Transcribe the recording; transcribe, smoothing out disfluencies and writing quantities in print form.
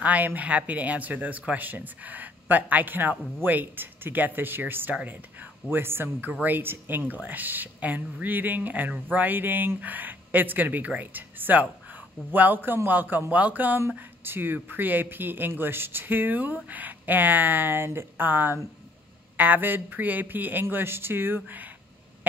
I am happy to answer those questions, but I cannot wait to get this year started with some great English and reading and writing. It's going to be great. So welcome, welcome, welcome to Pre-AP English 2 and Avid Pre-AP English 2.